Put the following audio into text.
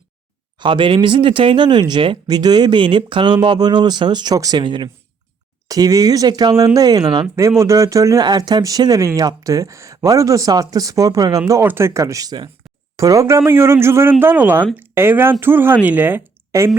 Haberimizin detayından önce videoyu beğenip kanalıma abone olursanız çok sevinirim. TV100 ekranlarında yayınlanan ve moderatörlüğünü Ertem Şener'in yaptığı Var Odası adlı spor programında ortalık karıştı. Programın yorumcularından olan Evren Turhan ile Emre